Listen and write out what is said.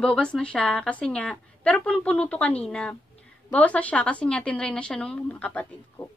Bawas na siya kasi nga, pero punong-puno to kanina. Bawas na siya kasi nga tinry na siya nung mga kapatid ko.